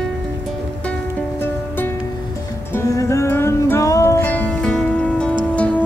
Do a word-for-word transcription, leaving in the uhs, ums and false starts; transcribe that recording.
Wither and go.